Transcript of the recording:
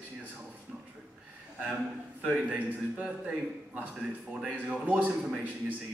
Years old, not true. 13 days until his birthday, last visit 4 days ago, and all this information you see.